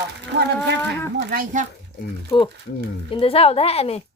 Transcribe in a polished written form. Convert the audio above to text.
หมดน้ำจักหาหมดไรครับ ผู้ กินแต่เช้าแท้นี่